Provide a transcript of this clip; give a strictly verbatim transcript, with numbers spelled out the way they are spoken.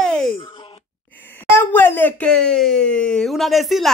Eweleke, una dey see like.